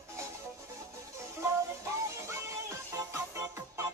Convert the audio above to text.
(no speech)